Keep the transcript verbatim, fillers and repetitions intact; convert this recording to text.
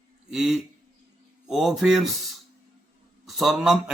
ഈ ഓഫീർ സ്വർണം.